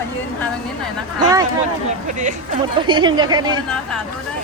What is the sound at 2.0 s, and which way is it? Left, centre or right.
Speech, right.